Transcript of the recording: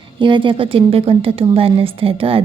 ಇವತ್ತು ಯಾಕೋ ತಿನ್ನಬೇಕು ಅಂತ ತುಂಬ ಅನ್ನಿಸ್ತಾ ಇತ್ತು.